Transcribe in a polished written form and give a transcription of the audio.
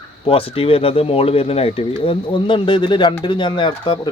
Positive വരുന്നത്, മുകളിൽ വരുന്നത് നെഗറ്റീവ്. ഒന്നുണ്ട് ഇതിൽ രണ്ടിലും ഞാൻ നേരത്തെ.